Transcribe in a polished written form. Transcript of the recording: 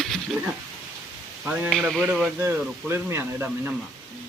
பாருங்க, எங்களோட வீடு வந்து ஒரு குளிர்மையான இடம். என்னம்மா?